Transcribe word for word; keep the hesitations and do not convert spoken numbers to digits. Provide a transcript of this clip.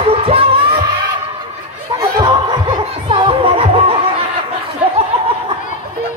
Jawab. Salah mantra.